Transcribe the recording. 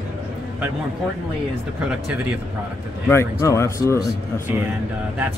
But more importantly is the productivity of the product that it brings to absolutely. And that's